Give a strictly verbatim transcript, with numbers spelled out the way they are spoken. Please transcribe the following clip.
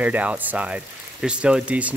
To outside. There's still a decent